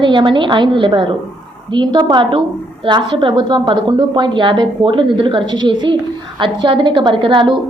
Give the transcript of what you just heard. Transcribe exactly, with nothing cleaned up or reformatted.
ఆయన తెలిపారు. దీంతో పాటు రాష్ట్ర ప్రభుత్వం పదకొండు పాయింట్ యాభై కోట్ల నిధులు ఖర్చు చేసి అత్యాధునిక పరికరాలు.